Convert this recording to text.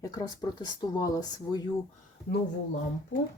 Якраз протестувала свою нову лампу.